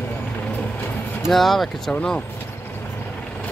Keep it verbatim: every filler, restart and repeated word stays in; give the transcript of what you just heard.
Yeah, I reckon so, no.